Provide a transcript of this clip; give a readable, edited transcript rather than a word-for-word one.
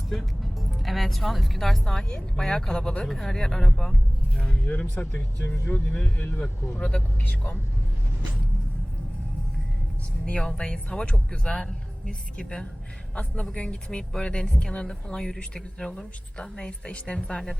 Evet, şu an Üsküdar sahil. Bayağı kalabalık. Her yer araba. Yani yarım saatte gideceğimiz yol yine 50 dakika oldu. Burada Kukişkom. Şimdi yoldayız. Hava çok güzel. Mis gibi. Aslında bugün gitmeyip böyle deniz kenarında falan yürüyüş de güzel olurmuştu da. Neyse, işlerimizi halledelim.